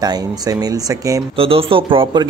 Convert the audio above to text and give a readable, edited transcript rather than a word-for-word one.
Time से मिल सकें। तो दोस्तों प्रॉपर।